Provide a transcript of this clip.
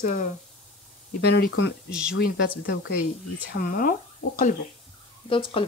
يبانوا لكم الجوينبات بداو كيتحمروا وقلبوا، بداو تقلبوا.